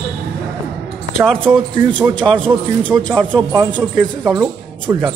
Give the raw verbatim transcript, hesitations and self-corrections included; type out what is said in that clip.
चार सौ, तीन सौ, चार सौ, तीन सौ, चार सौ, पाँच सौ केसेस हम लोग सुलझाते।